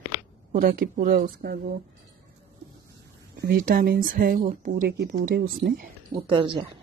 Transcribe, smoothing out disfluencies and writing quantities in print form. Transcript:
पूरा की पूरा उसका जो विटामिन्स है वो पूरे की पूरे उसमें उतर जाए।